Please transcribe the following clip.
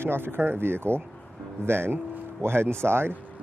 Off your current vehicle. Then we'll head inside.